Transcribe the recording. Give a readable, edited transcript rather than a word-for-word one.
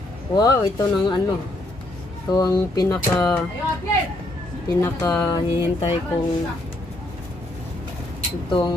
Wow, ito ng ano. Ito ang pinaka hihintay kong ito ang.